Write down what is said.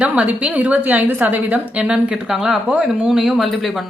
மதிப்பின் 25% என்னன்னு கேட்டிருக்காங்களா? அப்போ இது மூணையும் மல்டிப்ளை பண்ணணும்.